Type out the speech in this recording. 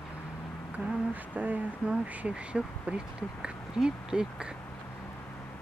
Краны стоят. Ну, вообще все впритык, впритык.